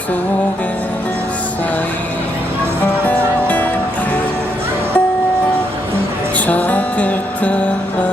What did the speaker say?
속에 쌓인 잡힐 듯.